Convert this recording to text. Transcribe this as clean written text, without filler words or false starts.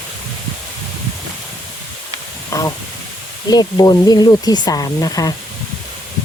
เอา เลขบนวิ่งรูดที่3นะคะ